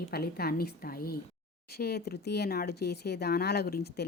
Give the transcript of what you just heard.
ఫలితాన్ని ఇస్తాయి. అక్షయ తృతీయ నాడు చేసే దానాల గురించి.